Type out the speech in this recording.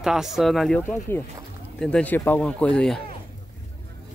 Tá assando ali, eu tô aqui, ó. Tentando chepar alguma coisa aí, ó.